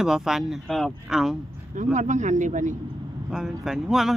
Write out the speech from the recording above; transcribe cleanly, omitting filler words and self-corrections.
บ่ฝันน่ะ ครับ เอา น้องงวดว่างหันเด้บัดนี้ ว่ามันฝันงวด